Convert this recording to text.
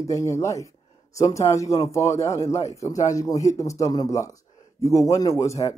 Anything in life. Sometimes you're going to fall down in life. Sometimes you're going to hit them stumbling blocks. You're going to wonder what's happening.